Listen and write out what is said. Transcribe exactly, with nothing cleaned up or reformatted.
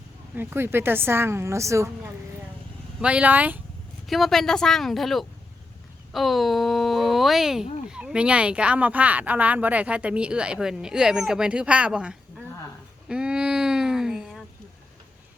อ่ะกุยเป็นตาสั่งเนาะสุ บ่อีลอย คือมาเป็นตาสั่งเถอะลูก โอ้ยแม่ใหญ่ก็เอามาพาดเอาร้านบ่ได้ค่ะแต่มีเอื้อยเพิ่นนี่เอื้อยเพิ่นก็เป็นถือผ้าบ่ฮะ อืม แล้ว